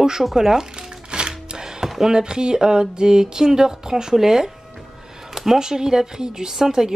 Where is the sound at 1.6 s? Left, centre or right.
Centre.